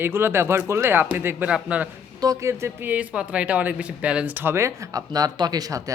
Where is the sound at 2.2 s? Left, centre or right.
Right.